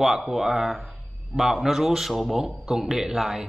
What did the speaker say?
Quả của bão Noru số 4 cũng để lại.